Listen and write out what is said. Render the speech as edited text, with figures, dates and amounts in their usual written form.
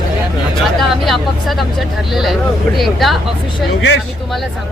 आता आम्ही आपापसात आमच्या ठरलेलं आहे की एकदा ऑफिशियल आम्ही तुम्हाला सांगू.